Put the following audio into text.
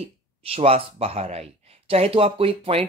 श्वास बाहर आई। चाहे तो आपको एक पॉइंट।